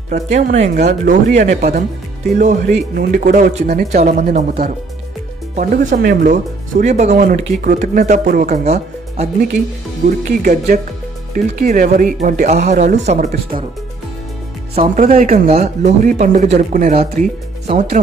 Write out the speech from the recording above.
ప్రత్యామ్నాయంగా లోహ్రీ అనే పదం తిలోహ్రీ నుండి కూడా వచ్చిందని చాలామంది నమ్ముతారు. పండుగ సమయంలో సూర్యభగవానుడికి కృతజ్ఞతాపూర్వకంగా అగ్నికి గుర్కి గజ్జక్, టిల్కి రెవరీ వంటి ఆహారాలు సమర్పిస్తారు. సాంప్రదాయకంగా లోహ్రీ పండుగ జరుపుకునే రాత్రి సంవత్సరం.